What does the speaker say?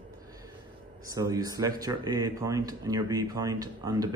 So you select your A point and your B point on the